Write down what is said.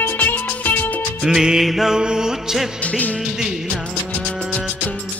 నీ నవ్వు చెప్పింది నాకు.